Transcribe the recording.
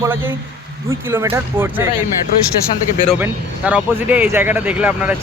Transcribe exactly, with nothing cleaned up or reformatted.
বলা যায় দুই কিলোমিটার পড়ছে। এই মেট্রো স্টেশন থেকে বেরোবেন, তার অপোজিটে এই জায়গাটা দেখলে আপনারা।